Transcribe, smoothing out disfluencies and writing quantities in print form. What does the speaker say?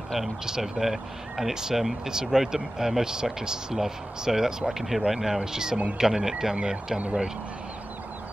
just over there, and it's a road that motorcyclists love. So that's what I can hear right now, is just someone gunning it down the road.